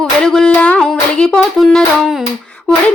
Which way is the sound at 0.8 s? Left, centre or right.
Centre.